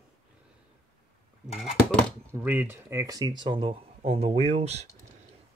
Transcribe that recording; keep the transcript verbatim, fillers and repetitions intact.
Red accents on the on the wheels.